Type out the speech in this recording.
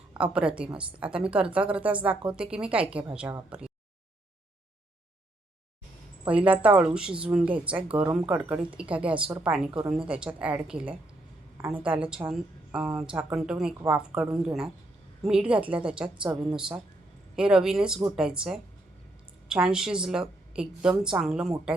अप्रतिम असते. आता मी करता करताच दाखवते की मी काय काय भाज्या वापरल्या. पहिला आता अळू शिजवून घ्यायचा आहे. गरम कडकडीत एका गॅसवर पाणी करून मी त्याच्यात ॲड केलं आहे आणि त्याला छान झाकण ठेवून एक वाफ काढून घेणार. मीठ घातलं त्याच्यात चवीनुसार. हे रवीनेच घोटायचं आहे. छान शिजलं एकदम चांगलं मोठ्या.